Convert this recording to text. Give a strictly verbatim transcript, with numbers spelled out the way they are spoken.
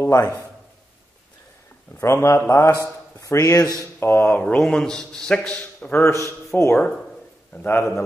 Life. And from that last phrase of Romans six verse four, and that in the